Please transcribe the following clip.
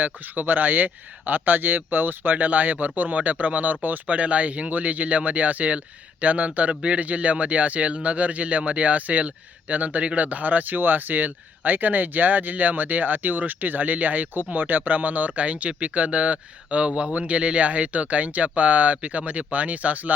खुशखबर आहे. आता जे पाऊस पडलेला आहे, भरपूर मोठ्या प्रमाणावर पाऊस पडलेला आहे. हिंगोली जिल्ह्यामध्ये असेल, त्यानंतर बीड जिल्ह्यामध्ये असेल, नगर जिल्ह्यामध्ये असेल, त्यानंतर इकडं धाराशिव असेल, ऐका नाही, ज्या जिल्ह्यामध्ये अतिवृष्टी झालेली आहे खूप मोठ्या प्रमाणावर, काहींचे पिकं वाहून गेलेले आहेत, काहींच्या पिकामध्ये पाणी साचलं.